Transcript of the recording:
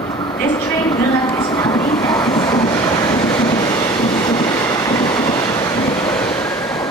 This train will not be stopping at this station.